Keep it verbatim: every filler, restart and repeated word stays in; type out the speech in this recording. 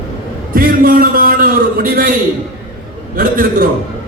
தீர்மானமான ஒரு முடிவை எடுத்திருக்கிறோம்.